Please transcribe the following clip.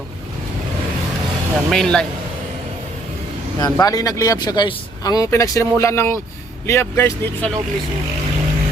Yan, main line. Yan, bali nagliyab siya guys. Ang pinagsimulan ng liyab guys dito sa loob mismo.